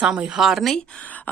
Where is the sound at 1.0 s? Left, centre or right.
Left.